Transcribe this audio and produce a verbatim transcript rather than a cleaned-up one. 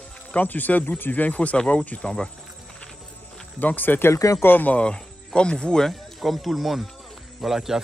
Quand tu sais d'où tu viens, il faut savoir où tu t'en vas. Donc c'est quelqu'un comme, euh, comme vous, hein, comme tout le monde, voilà, qui a